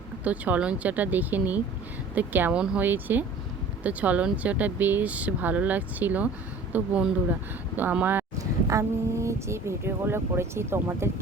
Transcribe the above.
তো ছলঞ্চাটা দেখে নিই তো কেমন হয়েছে। তো ছলঞ্চাটা বেশ ভালো লাগছিল। তো বন্ধুরা, তো আমি যে ভিডিওগুলো করেছি তোমাদের।